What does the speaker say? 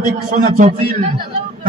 Zona Tzotzil.